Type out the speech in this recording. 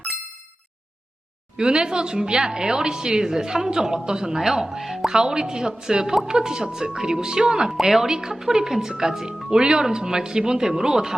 윤에서 준비한 에어리 시리즈 3종 어떠셨나요? 가오리 티셔츠, 퍼프 티셔츠, 그리고 시원한 에어리 카프리 팬츠까지 올여름 정말 기본템으로 다